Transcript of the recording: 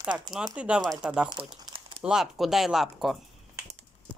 Так, ну а ты давай тогда хоть. Лапку, дай лапку.